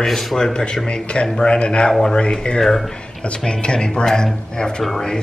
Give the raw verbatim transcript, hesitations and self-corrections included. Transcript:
Racewood, picture me and Ken Brennan, that one right here. That's me and Kenny Bren after a race.